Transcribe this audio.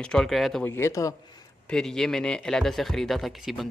Install कराया था वो ये था। फिर ये मैंने अलहदा से ख़रीदा था किसी बंदे।